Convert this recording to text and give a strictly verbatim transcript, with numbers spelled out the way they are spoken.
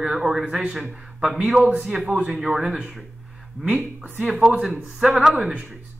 organization, but meet all the C F Os in your own industry. Meet C F Os in seven other industries.